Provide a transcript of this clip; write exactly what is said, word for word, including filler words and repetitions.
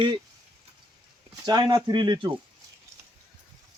China three লিচু।